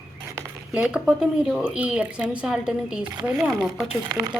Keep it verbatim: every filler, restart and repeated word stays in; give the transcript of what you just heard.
లేకపోతే మీరు ఈ ఎప్సమ్ సాల్ట్ని తీసుకువెళ్ళి ఆ మొక్క చుట్టూతా.